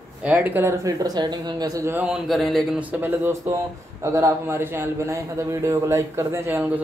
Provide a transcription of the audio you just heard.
Add colour filter settings हम कैसे जो है ऑन करें। लेकिन उससे पहले दोस्तों, अगर आप हमारे चैनल पर नए हैं तो वीडियो को लाइक कर दें, चैनल को।